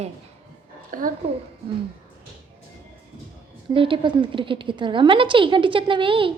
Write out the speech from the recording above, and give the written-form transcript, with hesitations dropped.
నాకు. లేట్ అయిపోతుంది క్రికెట్కి త్వరగా. మన చెయ్యి కంటిచ్చేస్తున్నావే.